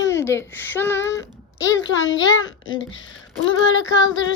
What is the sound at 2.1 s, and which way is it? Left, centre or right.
Female singing, left.